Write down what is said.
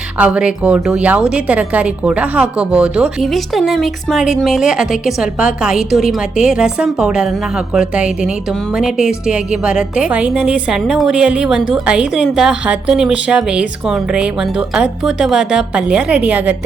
ಅವರೆಕೋಡು, ಯಾವುದೇ ತರಕಾರಿ ಕೂಡ ಹಾಕೋಬಹುದು. ಇವಿಷ್ಟನ್ನ ಮಿಕ್ಸ್ ಮಾಡಿದ ಮೇಲೆ ಅದಕ್ಕೆ ಸ್ವಲ್ಪ ಕಾಯಿ ತುರಿ ಮತ್ತೆ ರಸಂ ಪೌಡರ್ ಅನ್ನ ಹಾಕೊಳ್ತಾ ಇದ್ದೀನಿ. ತುಂಬಾನೇ ಟೇಸ್ಟಿಯಾಗಿ ಬರುತ್ತೆ. ಫೈನಲಿ ಸಣ್ಣ ಉರಿಯಲ್ಲಿ ಒಂದು 5ರಿಂದ 10 ನಿಮಿಷ ಬೇಯಿಸ್ಕೊಂಡ್ರೆ ಒಂದು ಅದ್ಭುತವಾದ ಪಲ್ಯ ರೆಡಿ ಆಗುತ್ತೆ.